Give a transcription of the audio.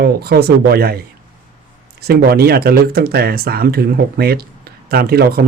เข้าสู่บ่อใหญ่ ซึ่งบ่อนี้อาจจะลึกตั้งแต่ 3 ถึง 6 เมตร ตามที่เราคำ